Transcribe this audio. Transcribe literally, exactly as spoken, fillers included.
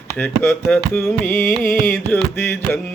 সে কথা তুমি যদি জানতে।